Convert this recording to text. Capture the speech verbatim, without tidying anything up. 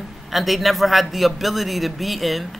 and they never had the ability to be in.